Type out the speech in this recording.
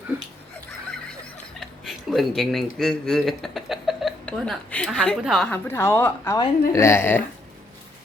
เบิ่งจังหนึ่งคือ โอ้ยน่ะ อาหารผู้เฒ่า อาหารผู้เฒ่า เอาไว้ แหละ